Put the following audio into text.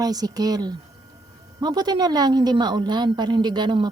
Tricycle. Mabuti na lang hindi maulan para hindi ganong.